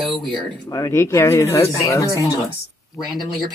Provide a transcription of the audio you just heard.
So weird. Why would he care? He's Los Angeles. Randomly, your